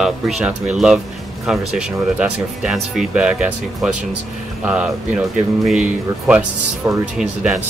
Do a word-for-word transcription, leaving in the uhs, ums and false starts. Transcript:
Uh, reaching out to me. Love conversation, whether it's asking for dance feedback, asking questions, uh, you know, giving me requests for routines to dance.